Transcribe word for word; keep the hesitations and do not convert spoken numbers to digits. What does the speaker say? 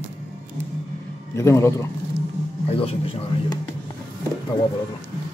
Yo tengo el otro. Hay dos en Señor de Anillos. Está guapo el otro.